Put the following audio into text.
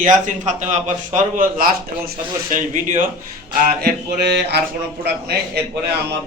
ইয়াসিন ফাতেমা আপার সর্ব লাস্ট এবং সর্বশেষ ভিডিও। আর এরপরে আর কোনো প্রোডাক্ট নেই। এরপরে আমার।